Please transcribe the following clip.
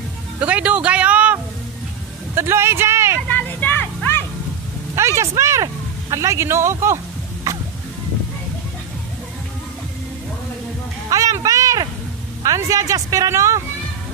Dugay-dugay, oh. Tudlo, AJ. Ay, Jasper! Alay, Ginoo ko. Ay, Amper! An siya, Jasper, ano?